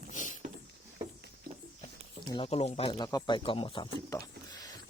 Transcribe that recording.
นี่เราก็ลงไปแล้วก็ไปกม30ต่อ